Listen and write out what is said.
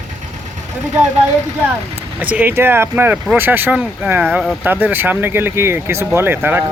এদিকে আয় ভাই, এদিকে আয়। আচ্ছা, এইটা আপনার প্রশাসন তাদের সামনে গেলে কি কিছু বলে তারা?